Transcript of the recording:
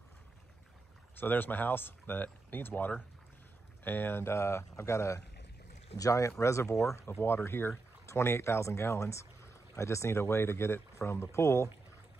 So there's my house that needs water. And I've got a giant reservoir of water here, 28,000 gallons. I just need a way to get it from the pool.